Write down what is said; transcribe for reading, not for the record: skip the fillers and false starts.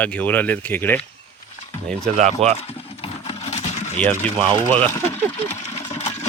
घेऊन आलेत खेकडे. नेमचं दाखवा. ही आमची माऊ बघा.